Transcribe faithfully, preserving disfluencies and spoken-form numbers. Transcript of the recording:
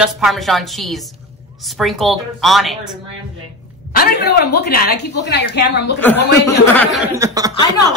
Just Parmesan cheese sprinkled on it. I don't even know what I'm looking at. I keep looking at your camera. I'm looking at one way and the other. I know.